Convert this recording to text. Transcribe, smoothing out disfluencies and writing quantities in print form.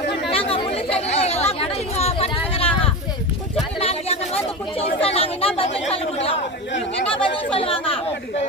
நாங்க முள்ளு செடியில எல்லாம் குச்சி பட்டுக்கிறாங்க. குச்சிக்கு நாளைக்கு எங்களுக்கு வந்து குச்சி வச்சா நாங்க என்ன பதில் சொல்ல முடியும்? இவங்க என்ன பதில் சொல்லுவாங்க?